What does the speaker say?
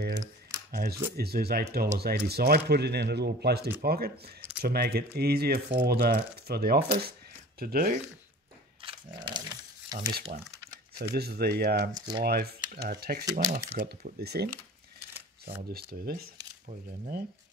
There is $8.80. So I put it in a little plastic pocket to make it easier for the office to do. I missed one. So this is the Livetaxi one. I forgot to put this in. So I'll just do this, put it in there.